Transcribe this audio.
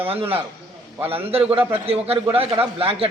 మంది ఉన్నారు. వాళ్ళందరూ కూడా ప్రతి ఒక్కరికి కూడా ఇక్కడ బ్లాంకెట్.